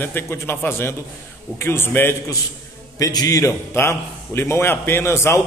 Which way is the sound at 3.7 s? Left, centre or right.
Left.